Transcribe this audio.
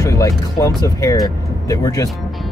Like clumps of hair that were just